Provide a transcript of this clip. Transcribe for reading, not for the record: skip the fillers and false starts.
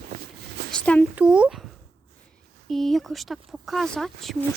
Jestem tu i jakoś tak pokazać muszę.